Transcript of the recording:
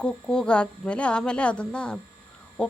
ಕೂಗಾದ್ಮೇಲೆ ಆಮೇಲೆ ಅದನ್ನು.